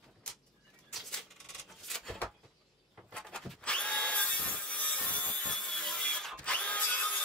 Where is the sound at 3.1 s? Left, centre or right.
Centre.